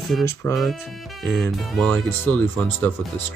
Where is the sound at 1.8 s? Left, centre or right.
Centre.